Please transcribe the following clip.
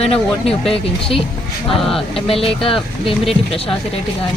ఓటుని ఉపయోగించి ఎమ్మెల్యేగా వేమిరెడ్డి ప్రశాంతి రెడ్డి గారిని.